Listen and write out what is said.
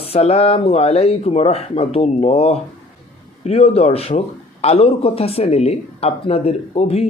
আসসালামু আলাইকুম রহমতুল্লাহ। প্রিয় দর্শক, আলোর কথা চ্যানেলে আপনাদের।